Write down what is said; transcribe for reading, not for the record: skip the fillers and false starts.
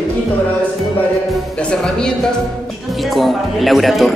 Quinto grado de secundaria, las herramientas. Y con Laura Torres.